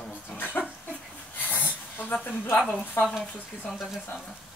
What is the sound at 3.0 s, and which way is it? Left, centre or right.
Speech, left.